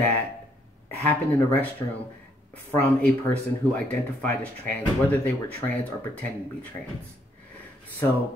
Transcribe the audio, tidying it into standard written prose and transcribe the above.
That happened in the restroom from a person who identified as trans, whether they were trans or pretending to be trans. So.